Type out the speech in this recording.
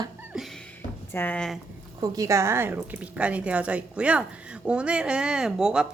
자, 고기가 이렇게 밑간이 되어져 있고요. 오늘은 뭐가